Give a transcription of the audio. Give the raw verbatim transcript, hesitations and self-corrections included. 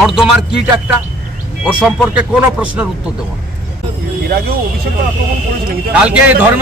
নর্দমার kit একটা, ওর সম্পর্কে কোনো প্রশ্নের উত্তর দেবো না। এর আগেও অভিষেক আক্রমণ করেছিলেন, কালকে ধর্ম।